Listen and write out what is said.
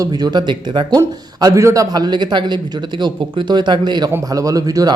ভিডিওটা দেখতে থাকুন। আর ভিডিওটা ভালো লেগে থাকলে, ভিডিওটা থেকে উপকৃত হয়ে থাকলে এরকম ভালো ভালো ভিডিওর